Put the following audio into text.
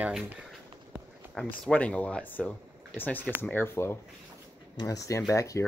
And I'm sweating a lot, so it's nice to get some airflow. I'm going to stand back here.